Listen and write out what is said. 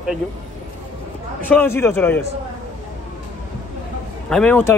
Thank you. Yo no necesito steroides. A mí me gusta.